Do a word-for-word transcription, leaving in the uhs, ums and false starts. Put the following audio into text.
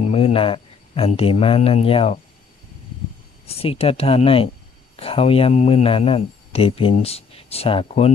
มือนาอันเตมานั่นเย้า สิกทัตถะใน เข้ายำมือนานั่นเตเป็น สากล。